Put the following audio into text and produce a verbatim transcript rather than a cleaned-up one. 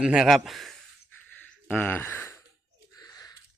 นะครับ อ่า